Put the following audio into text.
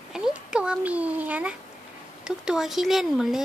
อันนี้ตัวเมียนะ ทุกตัวขี้เล่นหมดเลย